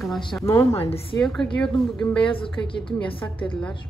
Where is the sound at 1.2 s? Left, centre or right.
Centre.